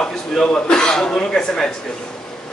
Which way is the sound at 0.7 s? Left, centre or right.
Centre.